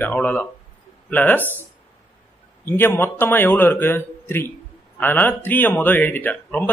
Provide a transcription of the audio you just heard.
அவ்வளோதான். ப்ளஸ் இங்கே மொத்தமாக எவ்வளோ இருக்கு? 3. அதனால 3 மொதல் எழுதிட்டேன். ரொம்ப